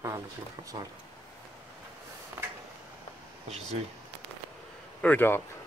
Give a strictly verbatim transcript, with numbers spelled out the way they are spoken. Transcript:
And look outside. As you see, very dark.